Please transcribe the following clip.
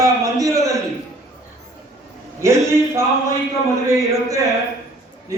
ಮಂದಿರದಲ್ಲಿ ಎಲ್ಲಿ ಸಾಮೂಹಿಕ ಮದುವೆ ಇರುತ್ತೆ.